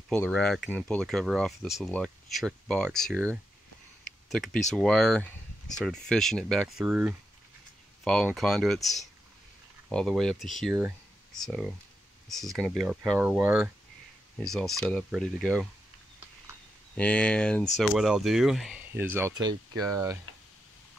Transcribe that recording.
Pull the rack and then pull the cover off of this electric box here. Took a piece of wire, started fishing it back through, following conduits all the way up to here. So this is going to be our power wire. He's all set up, ready to go. And so what I'll do is I'll take